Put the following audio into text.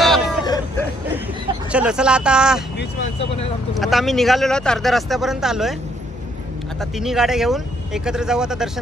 चलो चला आता. आता आम्ही निघालेलो आहोत, अर्ध्या रस्त्यापर्यंत आलोय. आता तिन्ही गाड्या घेऊन एकत्र जाऊ आता दर्शन.